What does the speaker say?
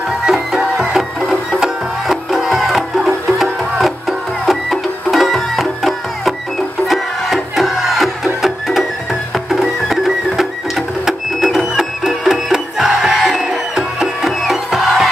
(no speech)